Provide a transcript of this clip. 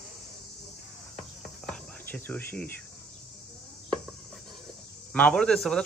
به به، چه ترشی شد. موارد استفاده.